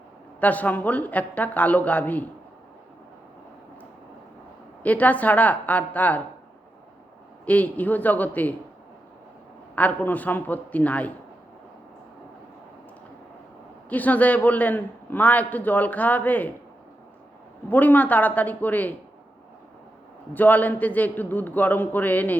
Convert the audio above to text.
তার সম্বল একটা কালো গাভী। এটা ছাড়া আর তার এই ইহজগতে আর কোনো সম্পত্তি নাই। কৃষ্ণদেব বললেন, মা একটু জল খাওয়াবে? বুড়িমা তাড়াতাড়ি করে জল আনতে যে একটু দুধ গরম করে এনে।